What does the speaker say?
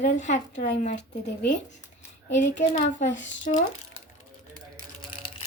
Hack try ಮಾಡ್ತಿದ್ದೀವಿ. ಇದಕ್ಕೆ ನಾವು ಫಸ್ಟು.